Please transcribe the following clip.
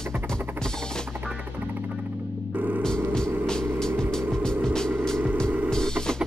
(no speech)